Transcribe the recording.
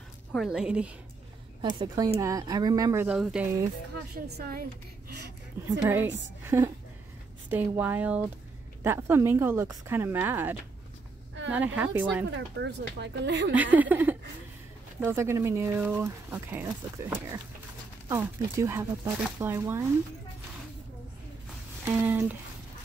Poor lady has to clean that. I remember those days. Caution sign. Right? Stay wild. That flamingo looks kind of mad. Not a happy one. Like what our birds look like when they're mad. Those are going to be new. Okay, let's look through here. Oh, we do have a butterfly one. And